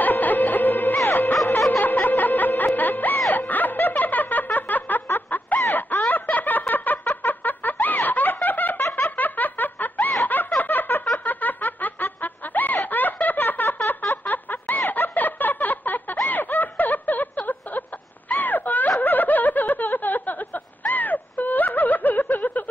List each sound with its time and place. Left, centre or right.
0.0 s music: left
0.9 s music: left
1.7 s music: left
3.3 s snicker: left
5.7 s a sound: left
6.7 s snicker: left
8.8 s snicker: left
9.1 s snicker: left
10.6 s a sound: left
11.1 s snicker: left
14.1 s a sound: left
16.3 s snicker: left
17.5 s a sound: left
18.9 s snicker: left